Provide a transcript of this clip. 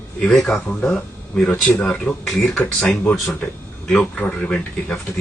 ఇవే కాకుండా మీరు వచ్చే దారిలో clear cut sign boards ఉంటాయి. Globe trotter event కి లెఫ్ట్.